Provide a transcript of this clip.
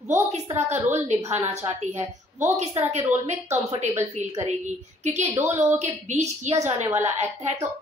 वो किस तरह का रोल निभाना चाहती है, वो किस तरह के रोल में कंफर्टेबल फील करेगी, क्योंकि दो लोगों के बीच किया जाने वाला एक्ट है। तो।